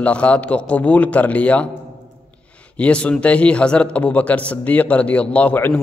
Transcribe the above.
मुलाक़ात को कबूल कर लिया। ये सुनते ही हज़रत अबू बकर सिद्दीक़ रज़ियल्लाहु अन्हु।